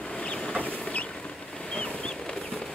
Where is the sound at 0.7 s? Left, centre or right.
Left.